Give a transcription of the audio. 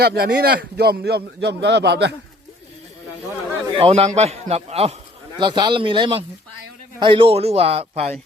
ครับ อย่างนี้นะ ยอมสารภาพนะ เอาหนังไป นับ เอา หลักฐานแล้วมีอะไรมั่ง ไฮโลหรือว่าไพ่